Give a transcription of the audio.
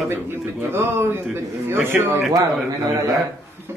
Un 22, un 28. Es que igual, la verdad.